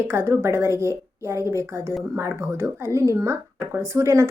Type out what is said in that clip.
ಬೇಕಾದರೂ ಬಡವರಿಗೆ ಯಾರಿಗೆ ಬೇಕಾದರೂ ಮಾಡಬಹುದು. ಅಲ್ಲಿ ನಿಮ್ಮ ಸೂರ್ಯನ.